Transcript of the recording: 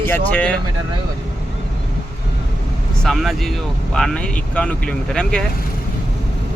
ગયા છે. કિલોમીટર રહ્યું હજુ. સામના જે વાર નહીં, 91 કિલોમીટર એમ કે.